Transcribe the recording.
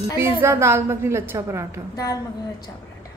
Pizza, dal makhani, lachha paratha. Dal makhani, lachha paratha.